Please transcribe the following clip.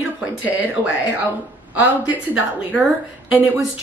Needlepointed away. I'll get to that later. And it was